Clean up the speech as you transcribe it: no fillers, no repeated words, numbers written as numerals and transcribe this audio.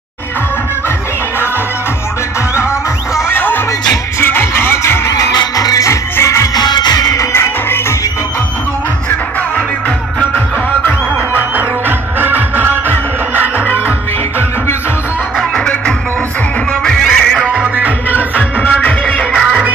మూడెకరాల.